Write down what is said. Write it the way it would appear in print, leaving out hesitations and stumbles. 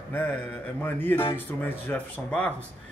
Né, mania de instrumentos de Jefferson Barros.